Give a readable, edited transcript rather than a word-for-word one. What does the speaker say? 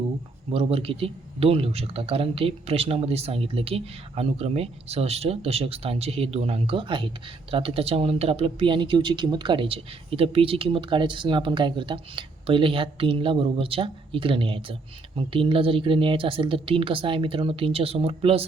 बरोबर किती? 2 लिहू शकता, कारण ते प्रश्नामध्ये सांगितलं की अनुक्रमे सहस्र दशक स्थानचे हे दोन अंक आहेत. तर आता त्याच्यानंतर आपलं पी आणि क्यूची किंमत काढायची. इथं पीची किंमत काढायची असेल, आपण काय करता? पहिले ह्या 3ला बरोबरच्या इकडे न्यायचं. मग 3ला जर इकडे न्यायचं असेल तर 3 कसं आहे मित्रांनो? 3च्या समोर प्लस.